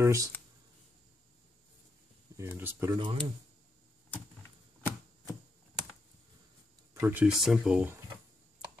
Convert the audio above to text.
And just put it on in. Pretty simple.